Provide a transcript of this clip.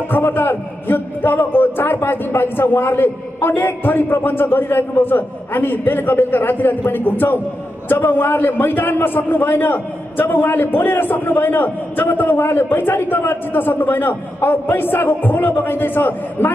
खबरदार, यो अबको 4-5 दिन बाँकी छ, उहाँहरूले अनेक थरी प्रपञ्च गरिरहेको छ। हामी बेलुका बेलुका राति राति पनि घुम्छौँ। जब उहाँहरूले मैदानमा सक्नु भएन, जब उहाँले बोलेर सक्नु भएन, जब तब उहाँहरूले वैचारिक तौरमा जित्न सक्नु भएन, अब पैसाको खोलो बगाइँदैछ।